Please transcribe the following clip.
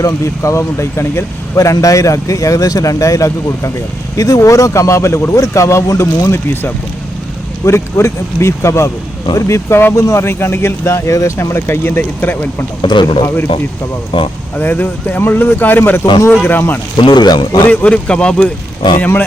Beef kebab ഉണ്ടാക്കുകയാണെങ്കിൽ ഒരു 2000 ആക്ക്, ഏകദേശം 2000 ആക്ക് കൊടുക്കാൻ കഴിയും. ഇത് ഓരോ കബാബല്ലേ കൊടുക്കും. ഒരു കബാബ് കൊണ്ട് 3 പീസാക്കും. ഒരു ബീഫ് കബാബ്, ഒരു ബീഫ് കബാബ് എന്ന് പറഞ്ഞിട്ടാണെങ്കിൽ ഇതാ ഏകദേശം നമ്മുടെ കയ്യിന്റെ ഇത്ര വലിപ്പമുണ്ടാവും. അത്ര വലിപ്പമുണ്ടാവും. ഒരു ബീഫ് കബാബ്, അതായത് നമ്മളുള്ളത് കാര്യം പറയാം, 90 ഗ്രാമാണ്. 90 ഗ്രാം. ഒരു കബാബ് നമ്മൾ.